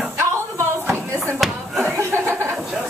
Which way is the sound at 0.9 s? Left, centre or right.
Right.